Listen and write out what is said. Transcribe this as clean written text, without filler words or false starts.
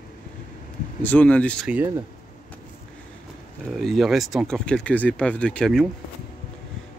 Zone industrielle. Il reste encore quelques épaves de camions.